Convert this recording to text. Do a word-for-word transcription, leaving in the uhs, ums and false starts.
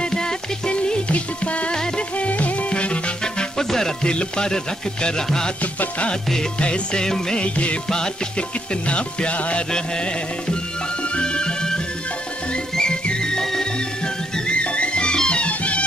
रात चली किस पार है। ओ जरा दिल पर रख कर हाथ बता दे ऐसे में ये बात के कितना प्यार है।